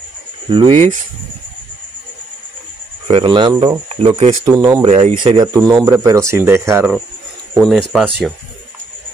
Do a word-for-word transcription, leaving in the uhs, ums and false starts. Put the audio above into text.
Luis Fernando, lo que es tu nombre, ahí sería tu nombre, pero sin dejar un espacio.